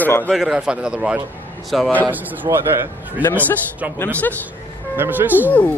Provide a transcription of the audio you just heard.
We're going to go find another ride. So Nemesis is right there. Nemesis? Jump on Nemesis? Nemesis? Ooh.